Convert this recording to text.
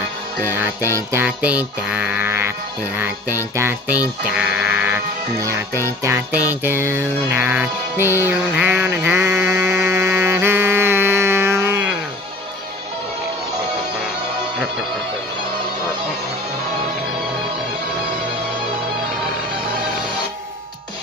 Da da da da da da da da da da da da da.